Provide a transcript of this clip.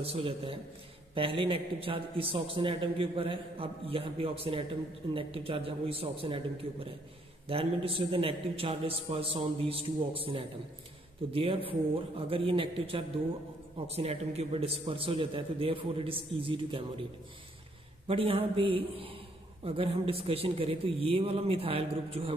हो जाता है। पहले नेगेटिव चार्ज इस ऑक्सीजन एटम के ऊपर है, अब यहाँ पे oxygen atom negative charge है वो इस ऑक्सीजन एटम के ऊपर है। That mean to say the negative charge disperse on these two oxygen atom. तो देयरफॉर अगर ये नेगेटिव चार्ज दो ऑक्सीजन एटम के ऊपर डिस्पर्स हो जाता है तो therefore it is easy to chemorate. But यहाँ पे अगर हम डिस्कशन करें तो ये वाला मिथाइल ग्रुप जो है।